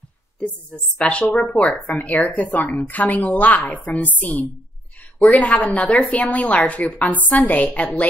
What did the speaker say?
This is a special report from Erica Thornton coming live from the scene. We're going to have another family large group on Sunday at